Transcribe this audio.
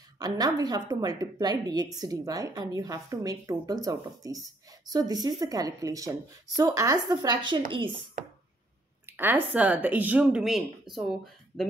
And now we have to multiply dx dy and you have to make totals out of these. So this is the calculation. So as the fraction is, as the assumed mean, so the